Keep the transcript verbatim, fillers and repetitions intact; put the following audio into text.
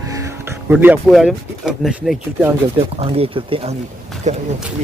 Totally आपको आज next next चलते हैं, आगे चलते हैं, आगे चलते हैं, आगे।